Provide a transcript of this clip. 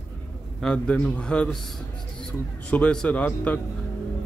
यहाँ दिन भर सुबह से रात तक।